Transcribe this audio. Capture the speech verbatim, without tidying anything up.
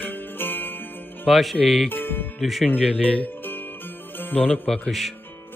Baş eğik, düşünceli, donuk bakış.